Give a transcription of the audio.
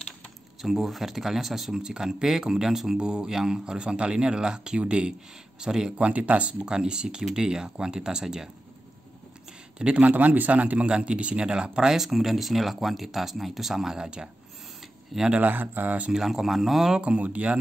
Sumbu vertikalnya saya asumsikan P, kemudian sumbu yang horizontal ini adalah QD. Sorry, kuantitas, bukan isi QD ya, kuantitas saja. Jadi teman-teman bisa nanti mengganti di sini adalah price, kemudian di sini adalah kuantitas. Nah, itu sama saja. Ini adalah 9,0, kemudian